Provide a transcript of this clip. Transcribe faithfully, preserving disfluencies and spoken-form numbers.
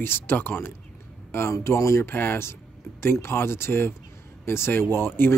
Be stuck on it. Um, dwell on your past, think positive, and say, well, even